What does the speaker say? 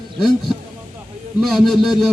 En kısa zamanda hayırlı ameller.